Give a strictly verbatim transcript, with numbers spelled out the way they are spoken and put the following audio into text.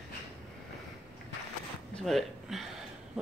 Is what it